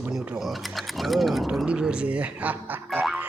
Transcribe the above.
பண்ணி விட்ருவோம். 24.